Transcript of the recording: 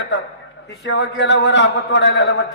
येतात. ती सेवक गेला वर आंबा तोडायला.